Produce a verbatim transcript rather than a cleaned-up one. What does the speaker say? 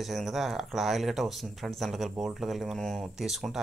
కదా, అక్కడ ఆయిల్ గట్రా వస్తుంది ఫ్రెండ్స్. దాంట్లో బోల్ట్లు కలిగి మనము తీసుకుంటే.